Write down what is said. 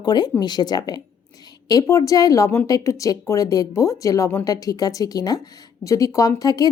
করে মিশে যাবে। এই পর্যায়ে লবণটা একটু চেক করে দেখব যে লবণটা ঠিক আছে কিনা। যদি কম থাকে।